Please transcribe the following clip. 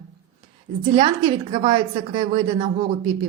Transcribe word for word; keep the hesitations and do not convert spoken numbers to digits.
З ділянки відкриваються краєвиди на гору Піпі.